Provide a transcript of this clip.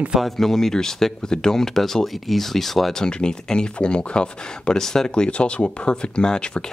5 millimeters thick with a domed bezel, it easily slides underneath any formal cuff, but aesthetically it's also a perfect match for